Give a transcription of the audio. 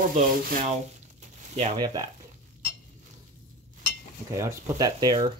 Of those now. Yeah, we have that. Okay, I'll just put that there.